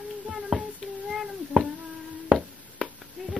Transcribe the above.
You're gonna miss me when I'm gone.